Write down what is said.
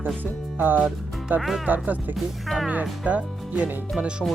কাছে। আর তারপরে তার কাছ থেকে আমি একটা ইয়ে নেই, মানে।